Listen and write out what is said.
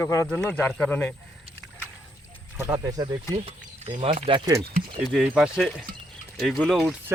করার জন্য, যার কারণে হঠাৎ এসে দেখি এই মাছ। দেখেন এই যে এই পাশে এইগুলো উঠছে।